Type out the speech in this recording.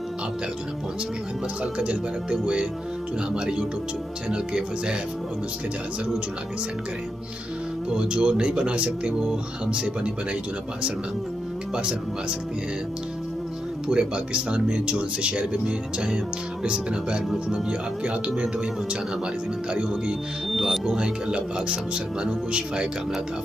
आप तक जो है पहुँच सके। खिदमत खल्क का जज्बा रखते हुए जो है हमारे यूट्यूब चैनल के वज़ाइफ और नुस्खे जात ज़रूर जो आगे सेंड करें। तो जो नहीं बना सकते वो हमसे बनी बनाई जो ना पार्सल मंगवा सकते हैं। पूरे पाकिस्तान में जो से शहर में चाहें और इसी तरह बाहर मुल्क में भी आपके हाथों में दवाई पहुँचाना हमारी ज़िम्मेदारी होगी। दुआ गो हैं कि अल्लाह पाक सब मुसलमानों को शिफ़ाए कामिला।